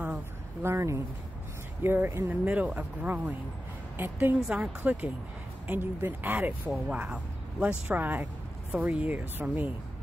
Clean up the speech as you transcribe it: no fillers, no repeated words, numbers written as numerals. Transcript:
Of learning, you're in the middle of growing, and things aren't clicking, and you've been at it for a while. Let's try 3 years for me.